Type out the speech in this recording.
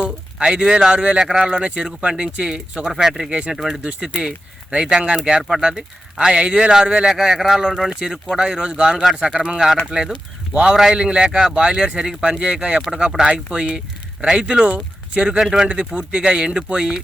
5,000 6,000 ఎకరాల్లోనే చెరుకు పండించి షుగర్ ఫ్యాక్టరీకి వేసినటువంటి దుస్థితి రైతాంగానికి ఏర్పడ్డది. ఆ 5,000 6,000 ఎకరాల్లో ఉన్నటువంటి చెరుకు కూడా ఈరోజు గానుగాటు సక్రమంగా ఆడట్లేదు. ఓవర్ ఆయిలింగ్ లేక బాయిలర్ సరిగ్గా పనిచేయక ఎప్పటికప్పుడు ఆగిపోయి రైతులు చెరుకు అటువంటిది పూర్తిగా ఎండిపోయి.